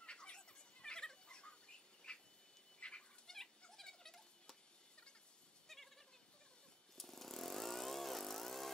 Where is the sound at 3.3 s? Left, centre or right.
Centre.